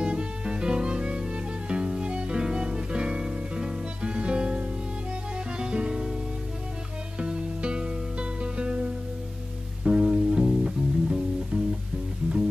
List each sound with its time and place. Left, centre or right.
0.0 s music: centre
7.2 s music: centre
9.8 s music: centre